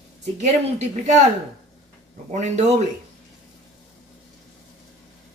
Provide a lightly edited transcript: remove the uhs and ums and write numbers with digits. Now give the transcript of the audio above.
Si quieren multiplicarlo, lo ponen doble.